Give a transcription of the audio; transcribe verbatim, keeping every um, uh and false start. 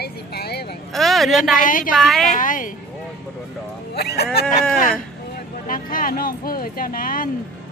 เออ เดือนใดสิไป โอ้ยบ่โดนดอก เออ ราคาน้องเพื่อเจ้านั้น